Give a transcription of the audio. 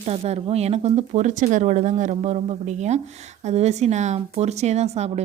தான் இருக்கும். எனக்கு வந்து பொரிச்ச கருவாடு தாங்க ரொம்ப ரொம்ப பிடிக்கும். அது வச்சு நான் பொரிச்சே தான் சாப்பிடுவேன்.